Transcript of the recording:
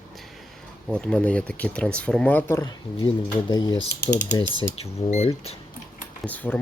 От у мене є такий трансформатор, він видає 110 вольт.